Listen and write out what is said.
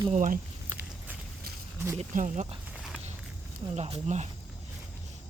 มือไว้ เบ็ดเฮาเนาะ เอาเหลามา